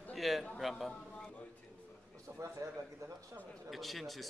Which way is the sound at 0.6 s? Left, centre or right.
Centre.